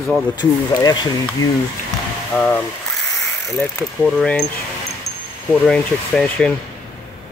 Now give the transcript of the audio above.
This is all the tools I actually used. Electric quarter inch, quarter inch extension.